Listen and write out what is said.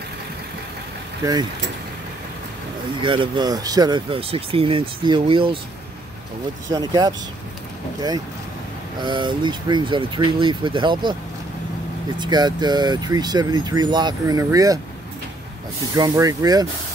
Okay, you got a set of 16-inch steel wheels with the center caps. Okay, leaf springs are the 3-leaf with the helper. It's got 373 locker in the rear. That's the drum brake rear.